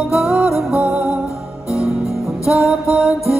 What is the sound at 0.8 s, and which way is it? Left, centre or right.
Music, right.